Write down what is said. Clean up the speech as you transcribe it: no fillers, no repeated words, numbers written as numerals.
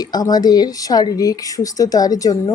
আমাদের শারীরিক সুস্থতার জন্য।